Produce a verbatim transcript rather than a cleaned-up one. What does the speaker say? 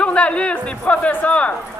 Journalistes, des professeurs.